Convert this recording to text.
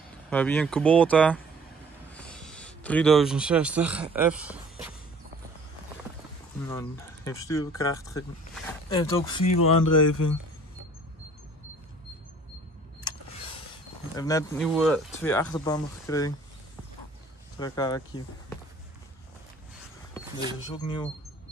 We hebben hier een Kubota 3060 F. Dan heeft stuurbekrachtiging. Heeft ook vierwielaandrijving. Heeft net nieuwe twee achterbanden gekregen. Trekhaakje. Deze is ook nieuw.